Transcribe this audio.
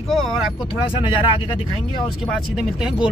को, और आपको थोड़ा सा नज़ारा आगे का दिखाएंगे और उसके बाद सीधे मिलते हैं गोल।